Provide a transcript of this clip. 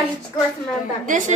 This